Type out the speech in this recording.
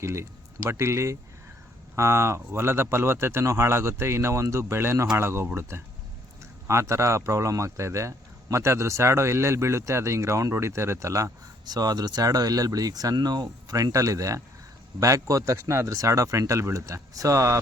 ಇಲ್ಲಿ. ಬಟ್ ಇಲ್ಲಿ ಹೊಲದ ಫಲವತ್ತತೆಯೂ ಹಾಳಾಗುತ್ತೆ, ಇನ್ನೂ ಒಂದು ಬೆಳೆನೂ ಹಾಳಾಗೋಗ್ಬಿಡುತ್ತೆ. ಆ ಥರ ಪ್ರಾಬ್ಲಮ್ ಆಗ್ತಾಯಿದೆ. ಮತ್ತು ಅದ್ರ ಸ್ಯಾಡೋ ಎಲ್ಲೆಲ್ಲಿ ಬೀಳುತ್ತೆ, ಅದು ಹಿಂಗೆ ರೌಂಡ್ ಹೊಡಿತಾ ಇರುತ್ತಲ್ಲ, ಸೊ ಅದ್ರ ಸ್ಯಾಡೋ ಎಲ್ಲೆಲ್ಲಿ ಈಗ ಸನ್ನು ಫ್ರಂಟಲ್ಲಿದೆ, ಬ್ಯಾಕ್ ಹೋದ ತಕ್ಷಣ ಅದ್ರ ಸ್ಯಾಡೋ ಫ್ರಂಟಲ್ಲಿ ಬೀಳುತ್ತೆ. ಸೊ.